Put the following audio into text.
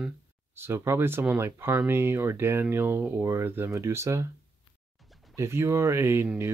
So probably someone like Parmi or Daniel or the Medusa. If you are a new